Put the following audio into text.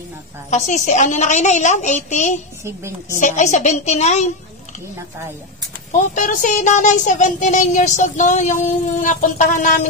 Kasi si ano na kayo na ilan? 80? 79. Ay, 79. Hindi na kaya. Oh, pero si nanay 79 years old, no? Yung napuntahan namin.